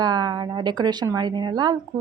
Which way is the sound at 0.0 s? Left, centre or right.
Centre.